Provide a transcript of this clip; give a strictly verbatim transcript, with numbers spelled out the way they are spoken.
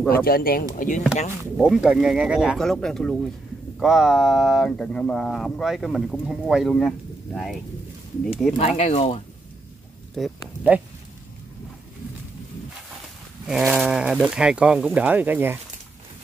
Ở trên đen, ở dưới nó trắng. Bốn cần nghe nghe cả nhà. Có lúc đang thui lui. Có cần mà không có ấy cái mình cũng không có quay luôn nha. Đây. Mình đi tiếp nữa. Cái gô. Tiếp. Đi. À, được hai con cũng đỡ rồi cả nhà.